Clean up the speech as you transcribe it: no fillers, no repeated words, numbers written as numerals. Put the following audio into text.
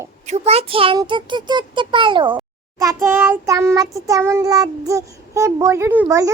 Super ঠ্যাং তো ধরতে পারো, তাতে আর তাম্মাতে তেমন লাগছে। হে বলুন বলুন।